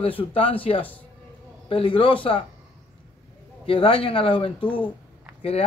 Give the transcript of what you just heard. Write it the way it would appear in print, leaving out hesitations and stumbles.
De sustancias peligrosas que dañan a la juventud, creando.